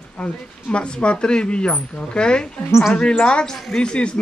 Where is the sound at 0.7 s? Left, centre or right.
Left.